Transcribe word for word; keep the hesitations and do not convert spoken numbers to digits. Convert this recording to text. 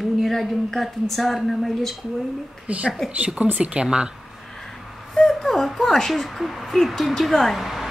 Bun era de mâncat în țarnă, mai ales cu oile. Și cum se chema? Da, coașe cu fripte în tigaie.